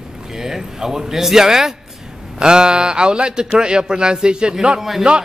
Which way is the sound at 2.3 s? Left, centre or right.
Right.